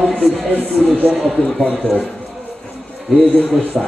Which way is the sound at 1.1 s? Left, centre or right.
Centre.